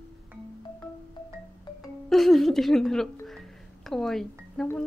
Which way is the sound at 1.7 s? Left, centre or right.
Centre.